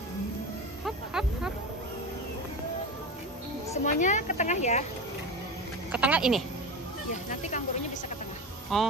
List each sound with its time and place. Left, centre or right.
0.8 s a sound: centre
3.7 s a woman's voice: left
5.9 s speech: centre
7.2 s a woman's voice: left
8.7 s speech: centre